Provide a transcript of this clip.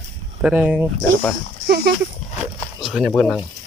Tereng, tidak apa. Sukanya berenang.